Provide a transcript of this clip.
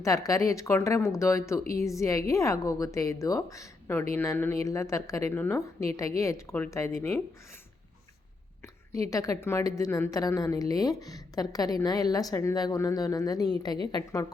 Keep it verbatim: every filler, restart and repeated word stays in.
ತರಕಾರಿ ಹೆಚ್ಕೊಂಡ್ರೆ ಮುಗ್ದೋಯ್ತು, ಈಸಿಯಾಗಿ ಆಗೋಗುತ್ತೆ ಇದು. ನೋಡಿ, ನಾನು ಎಲ್ಲ ತರಕಾರಿನೂ ನೀಟಾಗಿ ಹೆಚ್ಕೊಳ್ತಾ ಇದ್ದೀನಿ. ನೀಟಾಗಿ ಕಟ್ ಮಾಡಿದ ನಂತರ ನಾನಿಲ್ಲಿ ತರಕಾರಿನ ಎಲ್ಲ ಸಣ್ಣದಾಗಿ ಒಂದೊಂದು ಒಂದೊಂದು ನೀಟಾಗಿ ಕಟ್ ಮಾಡ್ಕೊ.